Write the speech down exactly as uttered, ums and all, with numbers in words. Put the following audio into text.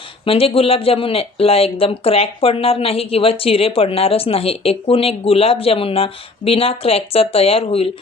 म्हणजे गुलाबजामुनला एकदम क्रॅक पडणार नाही किंवा चिरे पडणारच नाही. एकूण एक गुलाबजामुनना बिना क्रॅकचा तयार होईल.